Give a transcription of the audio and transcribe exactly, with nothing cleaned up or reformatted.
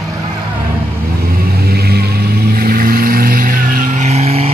(no speech)